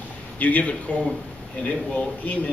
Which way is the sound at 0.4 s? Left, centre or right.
Left.